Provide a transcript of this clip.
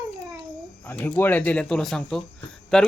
आणि ही गोळ्या दिल्या तुला सांगतो. तर.